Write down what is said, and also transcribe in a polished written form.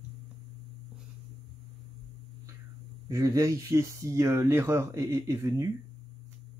Je vais vérifier si l'erreur est venue.